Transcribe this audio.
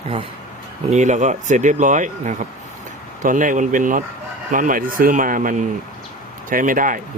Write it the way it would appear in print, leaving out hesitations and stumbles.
อันนี้เราก็เสร็จเรียบร้อยนะครับ ตอนแรกมันเป็นน็อตใหม่ที่ซื้อมามัน ใช้ไม่ได้